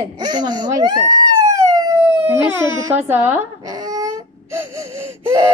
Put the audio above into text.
You tell mommy why you sad? Mama sad because of?